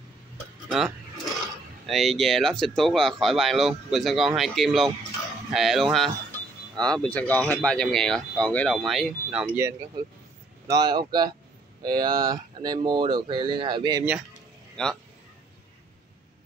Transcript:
Đó. Thì về lắp xịt thuốc là khỏi bàn luôn, bình xăng con hai kim luôn, hệ luôn ha. Đó, bình xăng con hết 300 ngàn rồi, còn cái đầu máy nòng dên các thứ. Rồi ok, thì anh em mua được thì liên hệ với em nha. Đó.